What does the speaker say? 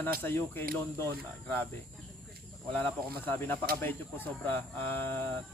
Nasa UK, London. Grabe. Wala na po akong masabi. Napakabait niyo po sobra. At